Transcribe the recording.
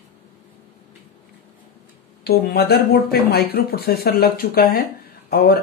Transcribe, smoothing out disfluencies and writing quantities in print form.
तो मदरबोर्ड पे micro processor लग चुका है और